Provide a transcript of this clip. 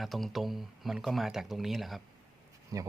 ตรงๆ มันก็มาจากตรงนี้แหละครับ